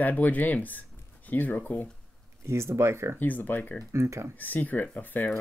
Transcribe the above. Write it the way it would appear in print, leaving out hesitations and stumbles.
Bad Boy James. He's real cool. He's the biker. He's the biker. Okay. Secret affair.